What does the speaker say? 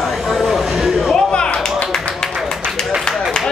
Опа!